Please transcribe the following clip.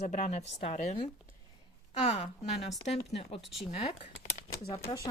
Zebrane w starym. A na następny odcinek zapraszam.